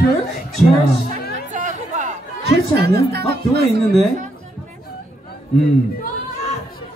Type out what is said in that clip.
Church? Church 아니야? 아, 교회 있는데.